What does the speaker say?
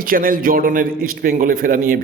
Channel জর্ডনের ইস্টবেঙ্গলে ফেরা নিয়ে।